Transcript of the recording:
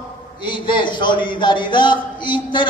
Y de solidaridad.